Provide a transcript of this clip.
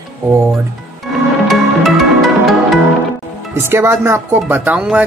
और इसके बाद मैं आपको बताऊंगा।